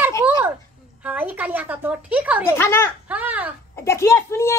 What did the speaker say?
हाँ ई कनिया तो ठीक हो रे। देखा ना। हाँ देखिए सुनिए।